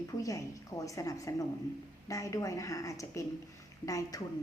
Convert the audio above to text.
ผู้ใหญ่คอยสนับสนุนได้ด้วยนะคะ อาจจะเป็นนายทุน